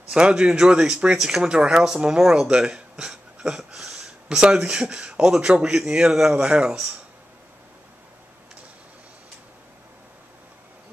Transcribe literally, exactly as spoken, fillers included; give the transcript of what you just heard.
So how did you enjoy the experience of coming to our house on Memorial Day? Besides all the trouble getting you in and out of the house.